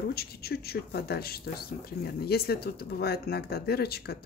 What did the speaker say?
Ручки чуть-чуть подальше, то есть, ну, примерно. Если тут бывает иногда дырочка,